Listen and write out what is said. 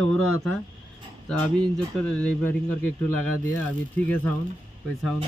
हो रहा था, तो अभी इंजेक्टर रिपेयरिंग करके एक लगा दिया, अभी ठीक है साउंड, कोई साउंड।